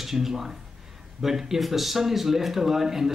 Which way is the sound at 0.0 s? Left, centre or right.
Centre.